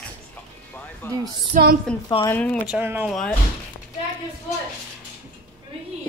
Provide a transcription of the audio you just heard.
Do something fun, which I don't know what. Dad, guess what?